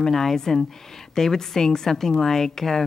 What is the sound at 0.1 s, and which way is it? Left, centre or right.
Speech, centre.